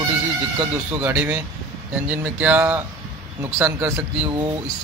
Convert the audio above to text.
छोटी सी दिक्कत दोस्तों गाड़ी में इंजन में क्या नुकसान कर सकती है वो इस।